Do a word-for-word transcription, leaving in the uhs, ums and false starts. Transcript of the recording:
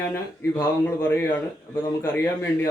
ഞാൻ ഈ ഭാവങ്ങൾ പറയുകയാണ്. അപ്പോൾ നമുക്കറിയാൻ വേണ്ടി.